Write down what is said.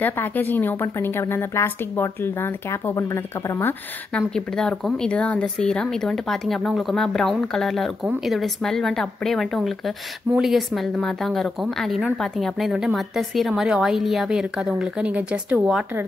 இந்த packaging open பண்ணிங்க அப்படின்னா அந்த பிளாஸ்டிக் பாட்டில் தான். அந்த கேப் ஓப்பன் பண்ணதுக்கப்புறமா நமக்கு இப்படி தான் இருக்கும். இதுதான் அந்த சீரம். இது வந்துட்டு பார்த்திங்க அப்படின்னா உங்களுக்கு ஒரு மாதிரி ப்ரௌன் கலரில் இருக்கும். இதோட ஸ்மெல் வந்துட்டு அப்படியே வந்துட்டு உங்களுக்கு மூலிகை ஸ்மெல் மாதிரி தாங்க இருக்கும். அண்ட் இன்னொன்று பார்த்திங்க அப்படின்னா இது வந்துட்டு மற்ற சீரம் மாதிரி ஆயிலியாகவே இருக்காது உங்களுக்கு. நீங்கள் ஜஸ்ட் வாட்டர்